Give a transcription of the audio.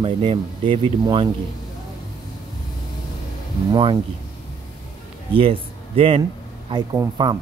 My name, David Mwangi. Mwangi. Yes. Then I confirm.